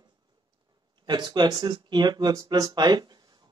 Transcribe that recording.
x को x किया 2x plus 5।